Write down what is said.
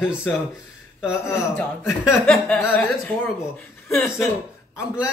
So, Dog. No, it's horrible. So I'm glad.